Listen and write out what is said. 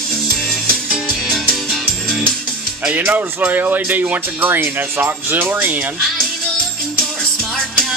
Now you notice the LED went to green. That's auxiliary in.